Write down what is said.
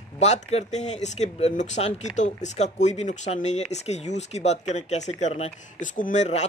बात करते हैं इसके नुकसान की, तो इसका कोई भी नुकसान नहीं है। इसके यूज़ की बात करें कैसे करना है, इसको मैं रात